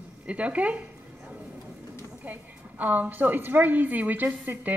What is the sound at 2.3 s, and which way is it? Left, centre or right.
A woman's voice, right.